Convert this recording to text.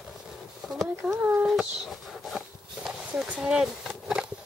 Oh my gosh. So excited.